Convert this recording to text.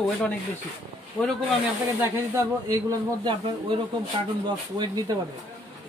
Wait অনেক বেশি, ওইরকম আমি আপনাকে দেখিয়ে দিতে পারবো। এইগুলোর মধ্যে আপনার ওইরকম carton box wait নিতে পারবেন।